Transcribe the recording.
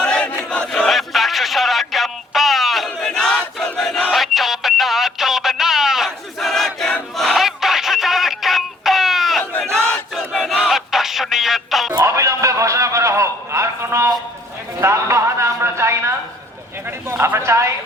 এই বাক্স সারা ক্যাম্পাস চলবে না, চলবে না। এই বাক্স ছাড়া ক্যাম্পাস, এই বাক্স নিয়ে অবিলম্বে ঘোষণা করা হোক। আর কোনো তালবাহানা আমরা চাই না, আমরা চাই।